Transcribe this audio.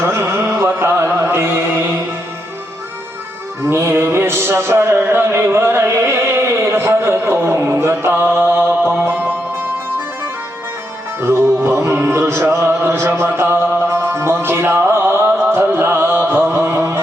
शृण्वतान्ते निर्विश्वकर्णविवरैर्हरतुङ्गतापम् रूपं दृशादृशमतामखिलार्थलाभम्.